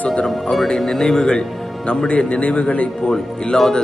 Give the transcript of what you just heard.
ஸ்தோத்திரம். அவருடைய நினைவுகள் நம்முடைய நினைவுகளைப் போல் இல்லாத.